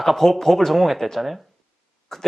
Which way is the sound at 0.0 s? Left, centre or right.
Centre.